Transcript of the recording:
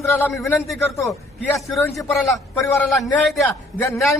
मी विनंती करतो की या सूर्यवंशी परिवाराला न्याय द्या. न्याय.